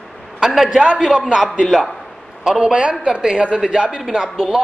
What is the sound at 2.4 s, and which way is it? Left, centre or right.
A woman's voice, centre.